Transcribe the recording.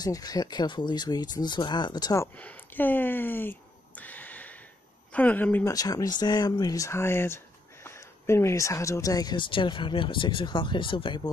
Just need to kill off all these weeds and sort out at the top. Yay! Probably not going to be much happening today. I'm really tired. Been really tired all day because Jennifer had me up at 6 o'clock and it's still very warm.